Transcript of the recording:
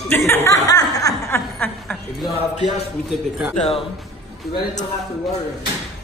If you don't have cash, we take the cash. So you really don't have to worry.